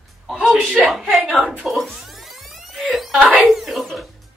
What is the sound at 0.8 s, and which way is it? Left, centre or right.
A woman's voice, centre.